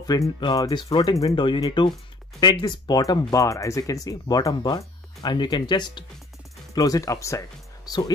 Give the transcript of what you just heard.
This floating window, you need to take this bottom bar, as you can see, bottom bar, and you can just close it upside. So